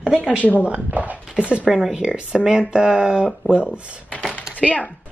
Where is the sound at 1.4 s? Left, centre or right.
Right.